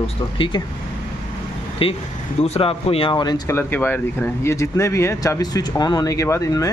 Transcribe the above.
दोस्तों, ठीक है, ठीक। दूसरा आपको यहाँ ऑरेंज कलर के वायर दिख रहे हैं, ये जितने भी हैं चाबी स्विच ऑन होने के बाद इनमें।